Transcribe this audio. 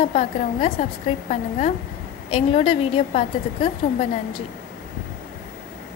பார்க்குறவங்க சப்ஸ்கிரைப் பண்ணுங்கள். எங்களோட வீடியோ பார்த்ததுக்கு ரொம்ப நன்றி.